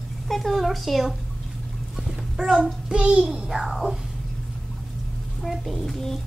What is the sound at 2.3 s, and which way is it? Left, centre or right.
A child's voice, centre.